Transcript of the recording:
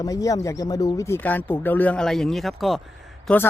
มาเยี่ยมอยากจะมาดูวิธีการปลูกดาวเรืองอะไรอย่างนี้ครับก็โทรศัพท์